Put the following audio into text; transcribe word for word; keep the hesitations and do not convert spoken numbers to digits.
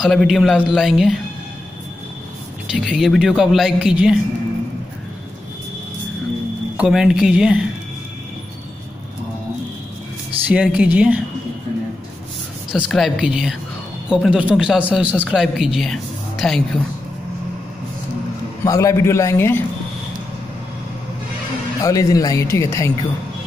अगला वीडियो में ला, लाएंगे, ठीक है। ये वीडियो को आप लाइक कीजिए, कमेंट कीजिए, शेयर कीजिए, सब्सक्राइब कीजिए और अपने दोस्तों के साथ सब्सक्राइब कीजिए। Thank you. हम अगला वीडियो लाएंगे, अगले दिन लाएंगे, ठीक है। Thank you.